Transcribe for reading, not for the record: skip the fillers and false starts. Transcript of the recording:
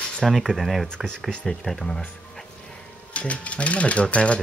セラミックでね、美しくしていきたいと思います。はい。で、今の状態はで